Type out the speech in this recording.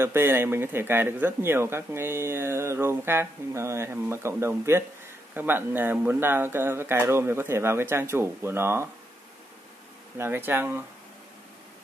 Này mình có thể cài được rất nhiều các cái ROM khác mà cộng đồng viết. Các bạn muốn cài ROM thì có thể vào cái trang chủ của nó là cái trang.